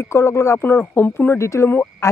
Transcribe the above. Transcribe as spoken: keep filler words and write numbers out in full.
কৰাৰ লগে লগে আপোনাৰ সম্পূৰ্ণ ডিটেইলসমূহ।